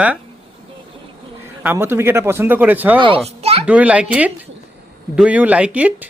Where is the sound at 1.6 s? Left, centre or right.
Centre.